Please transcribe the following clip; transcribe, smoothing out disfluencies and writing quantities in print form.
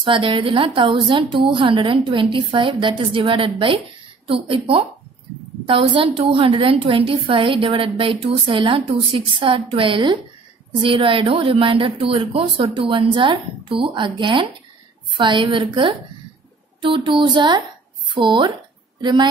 So அதை எழுதிடலாம். 1225 that is divided by 2. இப்போ 1225 divided by 2 செய்யலாம். 2 6 are 12, 0 ஆயிடும், ரிமைண்டர் 2 இருக்கும். So 2 1s are 2, again 5 இருக்கு. 2 2s are 4,